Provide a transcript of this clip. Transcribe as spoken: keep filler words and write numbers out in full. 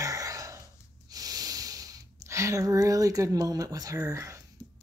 I had a really good moment with her.